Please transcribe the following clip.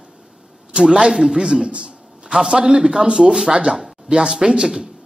to life imprisonment have suddenly become so fragile. They are spring chicken.